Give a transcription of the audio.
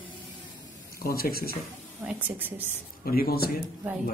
कौन सी एक्सिस है? X axis. और ये कौन सी है? वाई।